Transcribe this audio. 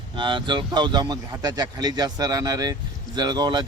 जळगाव जामोद घाटाच्या खाली जास्त राहणार आहे. जळगावला.